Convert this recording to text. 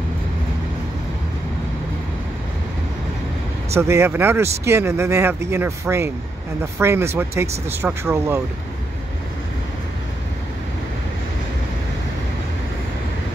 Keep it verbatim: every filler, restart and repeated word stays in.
So they have an outer skin and then they have the inner frame, and the frame is what takes the structural load.